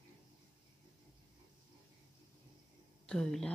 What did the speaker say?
Böyle.